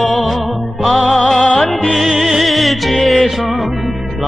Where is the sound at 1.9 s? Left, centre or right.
Centre.